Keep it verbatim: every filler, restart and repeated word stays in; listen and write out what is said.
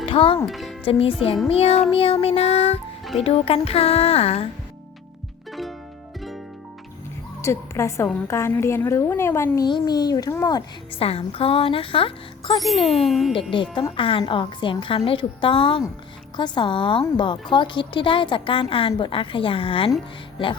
ท่อง จะมีเสียงเมียวเมียวไหมนะ ไปดูกันค่ะ จุดประสงค์การเรียนรู้ในวันนี้มีอยู่ทั้งหมด สาม ข้อนะคะ ข้อที่ หนึ่ง เด็กๆต้องอ่านออกเสียงคำได้ถูกต้อง ข้อ สอง บอกข้อคิดที่ได้จากการอ่านบทอาขยาน และ